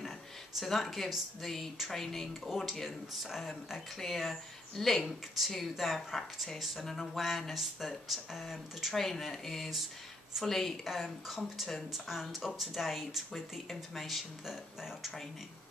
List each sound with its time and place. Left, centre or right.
0.6 s speech: centre
8.9 s a woman's voice: centre
10.8 s speech: centre